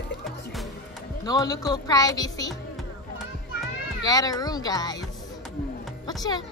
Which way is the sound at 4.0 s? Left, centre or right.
Centre.